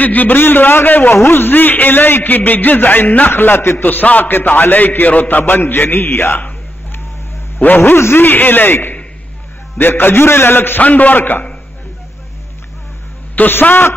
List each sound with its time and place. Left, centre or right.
0.0 s a man's voice: left
1.1 s a man's voice: left
3.3 s a man's voice: left
7.6 s a man's voice: left
10.8 s a man's voice: left
13.4 s a man's voice: left